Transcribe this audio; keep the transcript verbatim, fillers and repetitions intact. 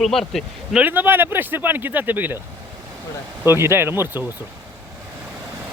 मारतोय नळीनं बाल्या प्रेशर पाणी किती जाते बघितलं. हो, घे डायरेक्ट मोरचं हो सोड.